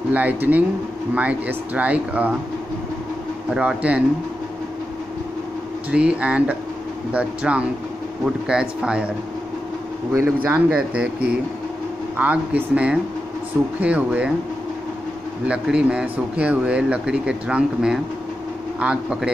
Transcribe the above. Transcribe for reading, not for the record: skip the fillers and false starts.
Lightning might strike a rotten tree and the trunk would catch fire. वे लोग जान गए थे कि आग किसमें, सूखे हुए लकड़ी में, सूखे हुए लकड़ी के ट्रंक में आग पकड़े।